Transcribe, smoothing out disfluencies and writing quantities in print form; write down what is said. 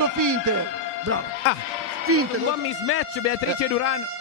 Finte, bravo. Ah, finte. Un buon mismatch Beatrice Duran.